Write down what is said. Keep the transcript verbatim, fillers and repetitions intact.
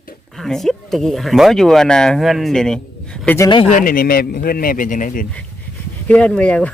ห้าสิบตะกี้ บ่อยู่อันน่ะเฮือนเดี๋ยวนี้เป็นจังไดเฮือนเดี๋ยวนี้แม่เฮือนแม่เป็นจังไดเดี๋ยวนี้ เฮือนมาอยาก